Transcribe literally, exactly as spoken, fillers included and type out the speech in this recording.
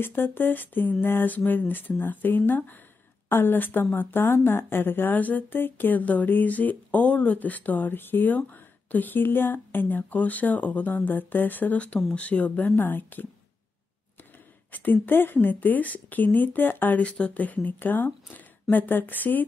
Εγκαθίσταται στη Νέα Σμύρνη στην Αθήνα, αλλά σταματά να εργάζεται και δωρίζει όλο της το αρχείο το χίλια εννιακόσια ογδόντα τέσσερα στο Μουσείο Μπενάκη. Στην τέχνη της κινείται αριστοτεχνικά μεταξύ